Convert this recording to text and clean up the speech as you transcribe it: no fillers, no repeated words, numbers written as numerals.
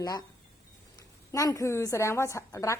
แล้ว นั่นคือแสดงว่ารัก